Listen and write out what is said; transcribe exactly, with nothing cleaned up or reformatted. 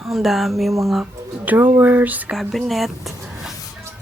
Ang dami mga drawers, cabinet.